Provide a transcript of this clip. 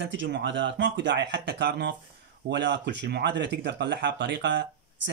نستنتج المعادلات، ماكو داعي حتى كارنوف ولا كل شيء، المعادلة تقدر تطلعها بطريقة.